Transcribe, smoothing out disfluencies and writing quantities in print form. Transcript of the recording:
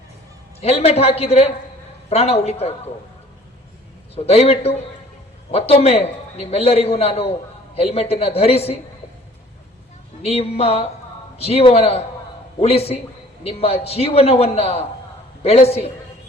Helmet ಹಾಕಿದ್ರೆ ಪ್ರಾಣ ಉಳಿತಾ ಇತ್ತು. ಸೊ ದಯವಿಟ್ಟು ಮತ್ತೊಮ್ಮೆ ನಿಮ್ಮೆಲ್ಲರಿಗೂ ನಾನು ಹೆಲ್ಮೆಟ್ ಅನ್ನ ಧರಿಸಿ, ನಿಮ್ಮ ಜೀವನ ಉಳಿಸಿ, ನಿಮ್ಮ ಜೀವನವನ್ನ ಬೆಳೆಸಿ.